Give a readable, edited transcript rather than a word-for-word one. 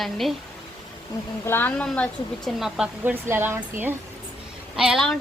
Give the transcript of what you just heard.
అండి. ఇంక ఆనందంగా చూపించాను మా పక్క గుడిసెలు ఎలా ఉంటాయి, ఎలా ఉంటాయి.